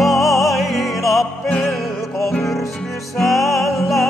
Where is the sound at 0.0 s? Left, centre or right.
Centre.